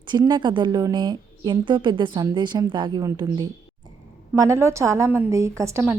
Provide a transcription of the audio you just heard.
చిన్న కథల్లోనే ఎంతో పెద్ద సందేశం దాగి ఉంటుంది. మనలో చాలామంది కష్టం.